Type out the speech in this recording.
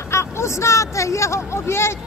A uznáte jeho oběť.